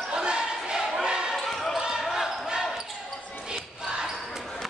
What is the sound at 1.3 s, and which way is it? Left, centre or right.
Basketball bounce, centre.